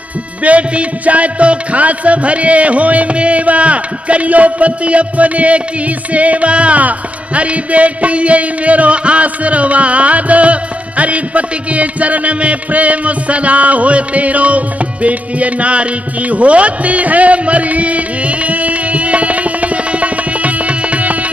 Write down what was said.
बेटी चाहे तो खास भरे होए मेवा, करियो पति अपने की सेवा। अरे बेटी यही मेरो आशीर्वाद, अरे पति के चरण में प्रेम सदा होए तेरो। बेटी ये नारी की होती है मरी।